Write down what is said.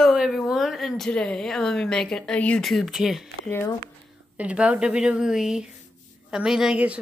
Hello everyone, and today I'm going to be making a YouTube channel. It's about WWE. I may not get